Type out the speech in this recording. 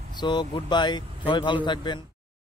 So good bye, সবাই ভালো থাকবেন।